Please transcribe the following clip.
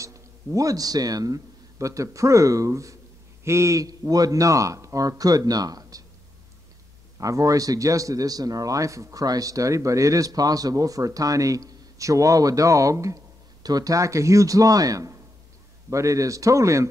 Would sin, but to prove he would not or could not. I've already suggested this in our Life of Christ study, but it is possible for a tiny Chihuahua dog to attack a huge lion. But it is totally impossible.